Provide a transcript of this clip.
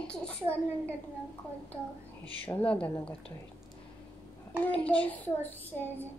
Еще надо наготовить. Еще надо наготовить. Надо еще.